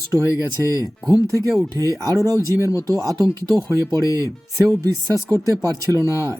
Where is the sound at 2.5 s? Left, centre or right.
Left.